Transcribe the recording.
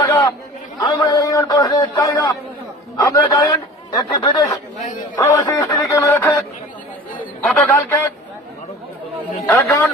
আমরা ইউনিয়ন পরিষদের চাই না। আপনারা জানেন, একটি বিদেশ প্রবাসী স্ত্রীকে মেরেছে গতকালকে একজন।